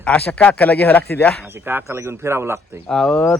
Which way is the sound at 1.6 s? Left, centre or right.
Right.